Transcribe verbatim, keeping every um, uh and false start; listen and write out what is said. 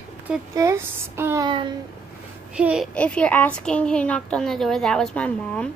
Did this, and who, if you're asking who knocked on the door, that was my mom.